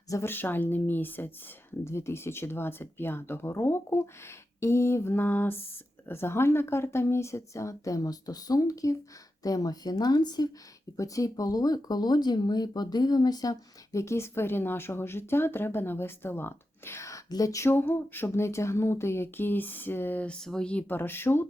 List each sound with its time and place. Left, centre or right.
0.3 s speech: left
10.9 s speech: left
14.0 s speech: left
17.7 s speech: left